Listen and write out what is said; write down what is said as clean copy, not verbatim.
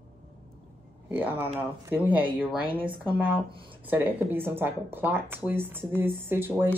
Yeah, I don't know. Then we had Uranus come out. So there could be some type of plot twist to this situation.